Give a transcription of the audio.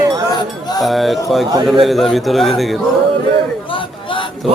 প্রায় কয়েক ঘন্টা লেগে যায় ভিতরে গেতে গেতে। তো।